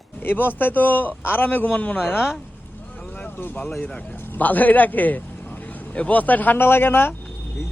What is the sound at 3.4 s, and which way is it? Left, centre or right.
A man's voice, left.